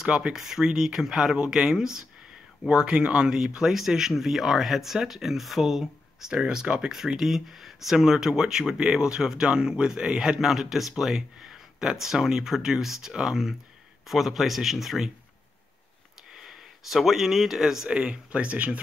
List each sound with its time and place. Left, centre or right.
0.0 s speech: centre
16.3 s speech: centre
17.8 s speech: centre